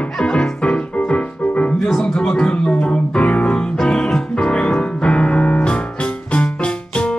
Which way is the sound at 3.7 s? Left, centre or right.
Centre.